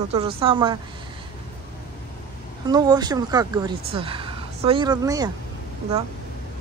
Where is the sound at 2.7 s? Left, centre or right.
Centre.